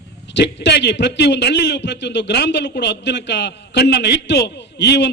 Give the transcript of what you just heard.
Strict ಆಗಿ ಪ್ರತಿಯೊಂದು ಹಳ್ಳಿಲೂ ಪ್ರತಿಯೊಂದು ಗ್ರಾಮದಲ್ಲೂ ಕೂಡ 10 ದಿನಕ್ಕ ಕಣ್ಣನ್ನು ಇಟ್ಟು ಈ ಒಂದು.